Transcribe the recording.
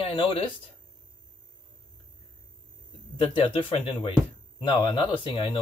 I noticed that they're different in weight. Now, another thing I